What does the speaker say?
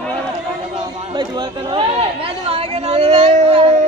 भाई दुआ करो। मैं दुआ।